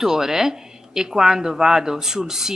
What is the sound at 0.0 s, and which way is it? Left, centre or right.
Speech, centre.